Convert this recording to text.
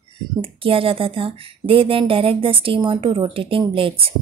किया जाता था। They then direct the steam on to rotating blades.